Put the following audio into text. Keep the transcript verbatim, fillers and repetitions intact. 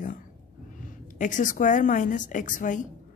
X square minus x y.